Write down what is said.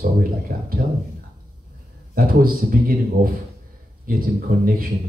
Story like I'm telling you now. That was the beginning of getting connection.